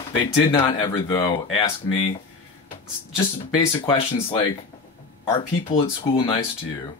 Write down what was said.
They did not ever, though, ask me just basic questions like, are people at school nice to you?